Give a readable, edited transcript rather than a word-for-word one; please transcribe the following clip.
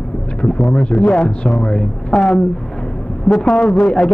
As performers or just in songwriting? Well, probably, I